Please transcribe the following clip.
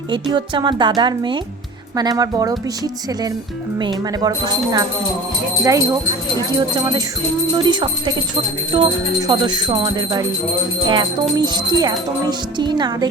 এটি হচ্ছে আমার দাদার মেয়ে, মানে আমার বড় পিসির ছেলের মেয়ে, মানে বড় পিসির নাতনি। যাই হোক, এটি হচ্ছে আমাদের সুন্দরী সব থেকে ছোট্ট সদস্য আমাদের বাড়ির। এত মিষ্টি, এত মিষ্টি, না।